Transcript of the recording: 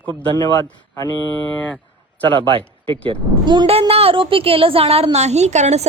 खूप धन्यवाद आणि चला, bye, take care. मुंडेंना आरोपी केलं जाणार नाही, कारण.